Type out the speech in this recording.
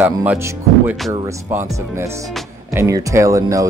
That much quicker responsiveness, and your tail and nose.